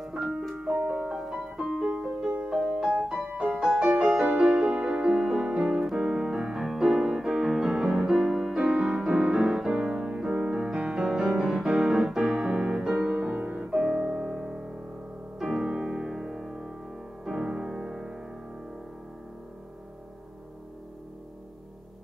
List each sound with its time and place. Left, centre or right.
0.0 s piano: centre
2.4 s music: centre
4.6 s music: right
4.8 s music: centre
9.7 s music: centre
12.2 s music: centre